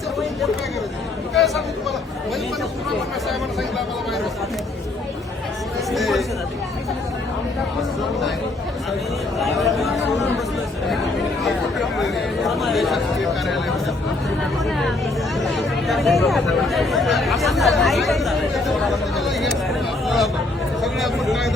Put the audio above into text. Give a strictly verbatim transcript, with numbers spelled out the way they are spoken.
काय करायचं? काय सांगू तुम्हाला? म्हणजे पण पुन्हा म्हणणार साहेबांना सांगितलं आम्हाला बाहेर बसा. शासकीय कार्यालयामध्ये सगळे आपण काय.